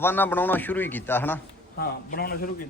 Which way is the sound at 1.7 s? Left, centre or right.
Left.